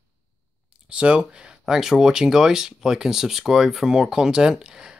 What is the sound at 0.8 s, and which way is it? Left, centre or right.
Speech, right.